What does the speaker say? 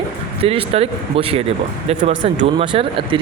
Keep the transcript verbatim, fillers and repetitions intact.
তিরিশ তারিখ বসিয়ে দেব। দেখতে পাচ্ছেন, জুন মাসের তিরিশ।